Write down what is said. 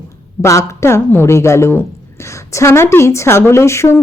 বাঘটা মরে গেল। ছানাটি ছাগলের সঙ্গে।